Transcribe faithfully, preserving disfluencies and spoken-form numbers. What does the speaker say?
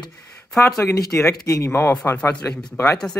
Fahrzeuge nicht direkt gegen die Mauer fahren, falls sie vielleicht ein bisschen breiter sind.